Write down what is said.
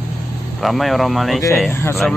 Ramai orang Malaysia ya.